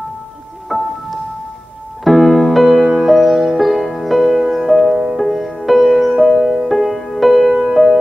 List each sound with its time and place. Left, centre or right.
0.7 s music: centre
2.0 s music: centre
6.4 s music: right
6.7 s music: centre